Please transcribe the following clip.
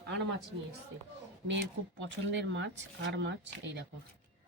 আর মাছ নিয়ে এসছে, মেয়ের খুব পছন্দের মাছ আর মাছ। এই দেখো।